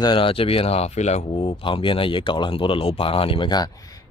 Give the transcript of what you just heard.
在呢这边啊，飞来湖旁边呢也搞了很多的楼盘啊，你们看。